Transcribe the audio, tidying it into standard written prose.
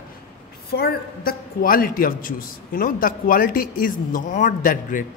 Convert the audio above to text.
For the quality of juice, you know, the quality is not that great.